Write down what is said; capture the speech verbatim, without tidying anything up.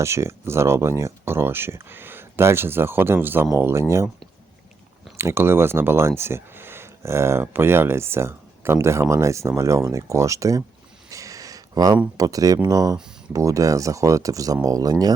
Ваші зароблені гроші. Далі заходимо в замовлення. І коли у вас на балансі е, появляться там, де гаманець намальований, кошти, вам потрібно буде заходити в замовлення.